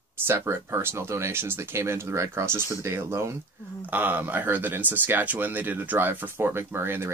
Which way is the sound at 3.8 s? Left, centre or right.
Right.